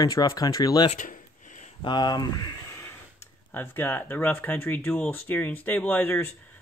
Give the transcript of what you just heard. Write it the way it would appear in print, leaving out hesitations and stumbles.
Rough Country lift. I've got the Rough Country dual steering stabilizers.